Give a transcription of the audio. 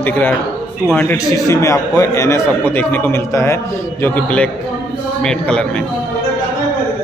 दिख रहा है 200 सीसी में आपको NS आपको देखने को मिलता है, जो कि black matte colour में।